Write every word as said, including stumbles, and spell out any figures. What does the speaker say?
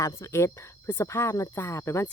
สามสิบเอ็ดพฤษภาเนาะจ้าเป็นวัน